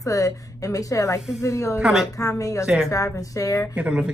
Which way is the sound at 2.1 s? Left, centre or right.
Left.